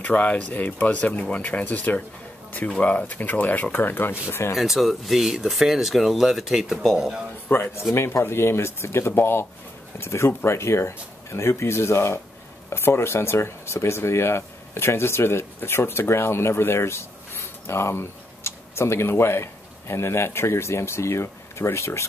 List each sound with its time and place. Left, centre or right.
0.0 s speech: left
4.6 s speech: centre
7.5 s speech: left
7.9 s speech: left